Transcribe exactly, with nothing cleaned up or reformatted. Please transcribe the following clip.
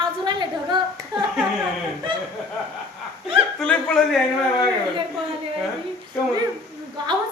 बाजू राहिले ढग. तुला पळाली आहे ना माझ्या मागं. लय पळाले बाई. का म्हणून? मी आवाज.